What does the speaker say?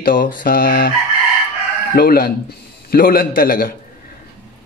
Ito sa lowland. Lowland talaga.